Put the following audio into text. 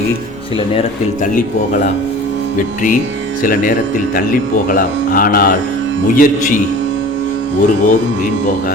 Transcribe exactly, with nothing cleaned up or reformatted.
சில நேரத்தில் தள்ளி போகலாம், வெற்றி சில நேரத்தில் தள்ளி போகலாம், ஆனால் முயற்சி ஒருபோதும் வீண் போகாது.